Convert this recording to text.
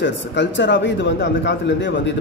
கல்ச்சராகவே இது வந்து அந்த காலத்துலேருந்தே வந்து இது.